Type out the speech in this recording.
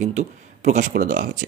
কিন্তু প্রকাশ করে দেওয়া হয়েছে।